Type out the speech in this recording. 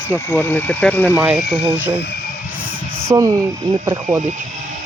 Снотворне, тепер немає того вже. Сон не приходить.